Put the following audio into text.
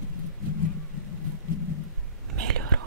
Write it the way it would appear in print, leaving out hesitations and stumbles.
Melhorou.